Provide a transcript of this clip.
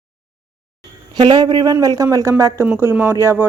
Hello everyone, welcome back to Mukul Maurya.